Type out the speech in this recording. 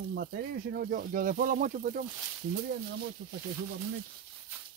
Material, si no, yo después la mocho, patrón. Si no viene la mocho para que suba bonito.